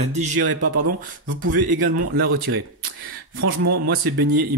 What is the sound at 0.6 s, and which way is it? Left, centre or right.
Speech, right.